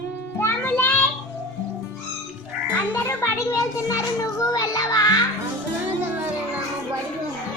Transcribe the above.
రాములే, అందరూ బడికి వెళ్తున్నారు, నువ్వు వెళ్ళవా? బడికి.